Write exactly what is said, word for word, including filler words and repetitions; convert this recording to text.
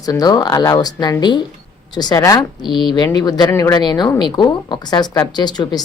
వస్తుందో అలా వస్తుందండి. చూసారా? ఈ వెండి ఉద్ధరణి కూడా నేను మీకు ఒకసారి స్క్రబ్ చేసి చూపిస్తాను.